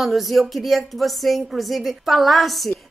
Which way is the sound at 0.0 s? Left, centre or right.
Centre.